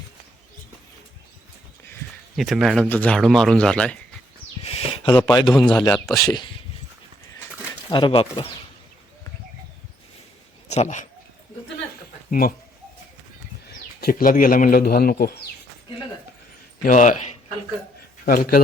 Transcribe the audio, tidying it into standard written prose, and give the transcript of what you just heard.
इथे मॅडमचं झाडू मारून झालाय, आता पाय धुवून झाले आत्ताशे. अरे बापरे, चला मग चिखलात गेला म्हणलं धुवायला नको. होय. हलकं. हलकं.